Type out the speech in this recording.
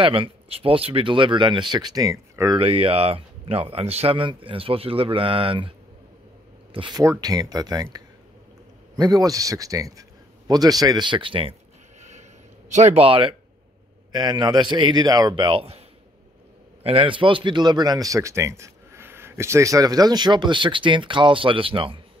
7th, supposed to be delivered on the 16th, or the, no, on the 7th, and it's supposed to be delivered on the 14th, I think. Maybe it was the 16th. We'll just say the 16th. So I bought it, and now that's an $80 belt. And then it's supposed to be delivered on the 16th. If they said, if it doesn't show up on the 16th, call us, let us know.